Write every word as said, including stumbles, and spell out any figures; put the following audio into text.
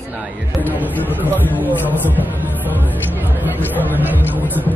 Nah, you're.